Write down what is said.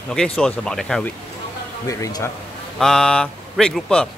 Okay, so it's about that kind of weight range. Red grouper.